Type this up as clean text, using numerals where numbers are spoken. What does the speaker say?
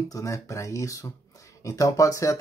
né, para isso. Então pode ser até